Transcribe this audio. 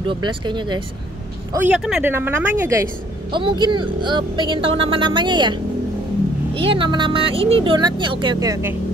12 kayaknya guys. Oh iya, kan ada nama-namanya guys. Oh mungkin pengen tahu nama-namanya ya? Iya, nama-nama ini donatnya. Oke.